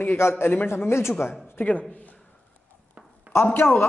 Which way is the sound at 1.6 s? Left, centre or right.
Left.